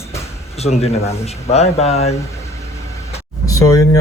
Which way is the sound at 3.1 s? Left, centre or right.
Centre.